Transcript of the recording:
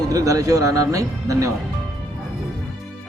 उद्रेक झाल्याशिवाय राहणार नाही. धन्यवाद.